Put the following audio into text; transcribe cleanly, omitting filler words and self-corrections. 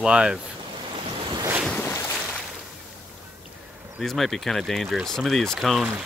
Live. These might be kind of dangerous. Some of these cone